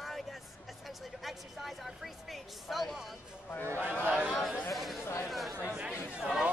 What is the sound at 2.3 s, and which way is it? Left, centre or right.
Speech, centre.